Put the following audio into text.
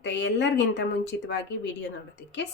ಎಲ್ಲರಿಗಿಂತ ಮುಂಚಿತವಾಗಿ ವಿಡಿಯೋ ನೋಡೋದಕ್ಕೆ.